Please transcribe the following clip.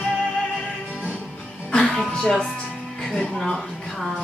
I just could not calm.